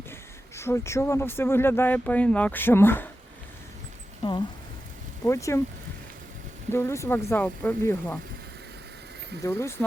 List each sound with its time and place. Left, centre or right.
0.1 s speech: centre
4.2 s speech: centre
6.7 s speech: centre
9.4 s speech: centre